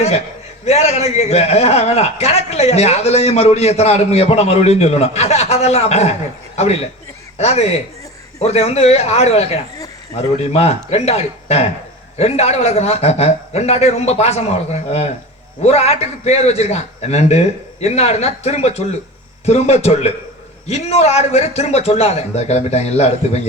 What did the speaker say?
வேற கணக்கு கேக்குறேன். வேணாம். கணக்கு இல்லையா? நீ அதுலயும் மறுபடியும் எத்தனை ஆடுன்னு கேப்ப, நான் மறுபடியும் சொல்லணும். அதெல்லாம் அப்படி இல்லை. அதாவது ஒருத்தன் வந்து ஆடு வளர்க்குறான். மறுபடியுமா? ரெண்டு ஆடு. ரெண்டு ஆடு வளர்க்குறான். ரெண்டு ஆட்டையும் ரொம்ப பாசமா வளர்க்குறான். ஒரு ஆட்டுக்கு பேர் வச்சிருக்கான். என்னண்டு? என்ன ஆடுனா திரும்ப சொல்லு. திரும்ப சொல்லு. இன்னொரு ஆடு பேரு திரும்ப சொல்லாத. இந்த கிளம்பிட்டாங்க எல்லாம் அடுத்து இவங்க.